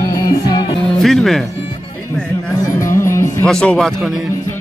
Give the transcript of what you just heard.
فیلمه. می‌خوای صحبت کنی؟